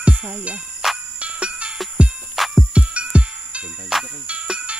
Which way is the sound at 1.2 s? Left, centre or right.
Right.